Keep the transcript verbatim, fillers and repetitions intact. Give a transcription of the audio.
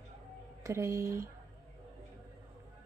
trei.